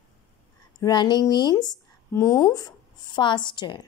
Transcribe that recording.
Running means move faster.